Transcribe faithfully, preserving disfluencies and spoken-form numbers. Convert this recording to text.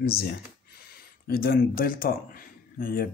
مزيان. إذا الدلتا هي.